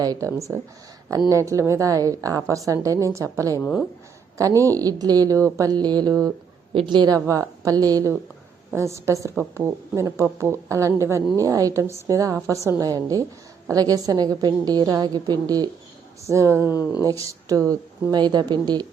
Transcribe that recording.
Items అన్నిటి మీద offers అంటే నేను చెప్పలేము. కానీ ఇడ్లీలు, పల్లీలు, ఇడ్లీ రవ్వ, పల్లీలు, పెసరపప్పు, మినపప్పు అలాంటివన్నీ ఐటమ్స్ మీద ఆఫర్స్ ఉన్నాయండి. అలాగే శనగపిండి, రాగిపిండి, నెక్స్ట్ మైదా పిండి.